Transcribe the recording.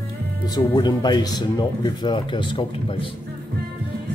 It's a wooden base and not with like a sculpted base.